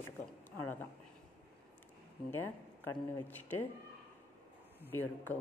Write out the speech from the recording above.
போட்டுக்கோங்க, அவ்வளோதான். இங்கே கண் வச்சுட்டு இப்படி ஒரு.